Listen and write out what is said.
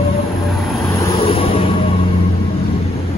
(no speech)